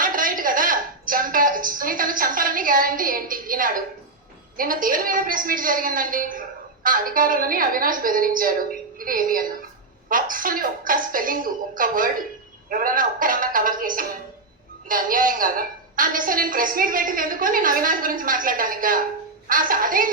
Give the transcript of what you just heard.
Right కదా. సునీతను చంపాలని guarantee ఏంటి? ఈనాడు నిన్న దేని మీద ప్రెస్ మీట్ జరిగిందండి? ఆ అధికారులని అవినాష్ బెదిరించాడు. ఇది ఏబిఎన్. వక్ఫ్ అని ఒక్క స్పెల్లింగ్, ఒక్క వర్డ్ ఎవరైనా ఒక్కరన్నా కవర్ చేశారండి? ఇది అన్యాయం కాదా? సో నేను ప్రెస్ మీట్ పెట్టింది ఎందుకు? నేను అవినాష్ గురించి మాట్లాడడానికా? అదే.